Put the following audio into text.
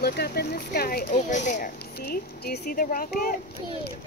Look up in the sky over there. See? Do you see the rocket?